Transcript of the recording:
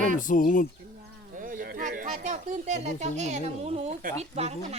สูงมัน ถ้าเจ้าตื่นเต้นแล้วเจ้าแอ่นะ หมูหนูผิดหวังขนาด